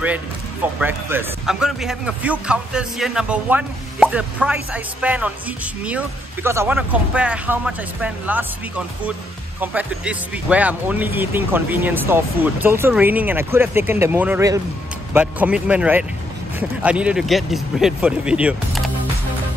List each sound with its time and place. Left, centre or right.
0.7 s speech: centre